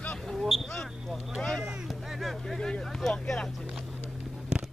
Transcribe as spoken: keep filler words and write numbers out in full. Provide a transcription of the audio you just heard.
Go on, get at it.